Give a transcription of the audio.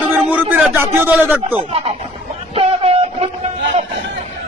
মুরব্বীরা জাতীয় দলে থাকতো।